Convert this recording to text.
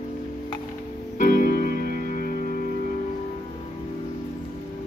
(no speech)